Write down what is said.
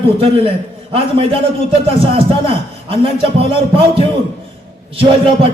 उतरलेले आहेत. आज मैदानात उतरत असताना अण्णांच्या पावलावर पाव ठेवून शिवाजीराव पाटील.